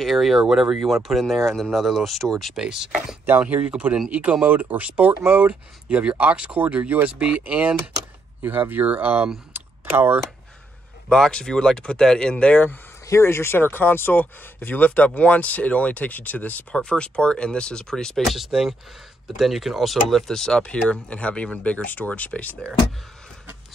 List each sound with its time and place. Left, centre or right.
0.0 s speech: centre
2.6 s speech: centre
3.3 s speech: right
8.4 s speech: right
9.5 s a sound: right
11.1 s speech: centre
13.1 s speech: left
16.7 s speech: centre